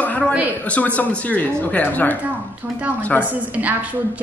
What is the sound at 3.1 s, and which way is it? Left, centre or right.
Speech, centre.